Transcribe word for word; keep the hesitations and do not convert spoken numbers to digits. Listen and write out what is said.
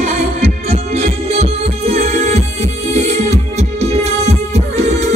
จงเอ็นดูใจ